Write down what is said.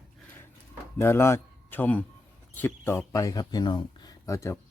เดี๋ยวรอชมคลิปต่อไปครับพี่น้อง เราจะ